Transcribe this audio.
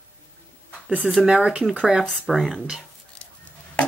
This is American Crafts brand.